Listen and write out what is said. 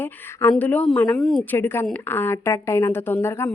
అందులో మనం చెడుకు అట్రాక్ట్ అయినంత తొందరగా.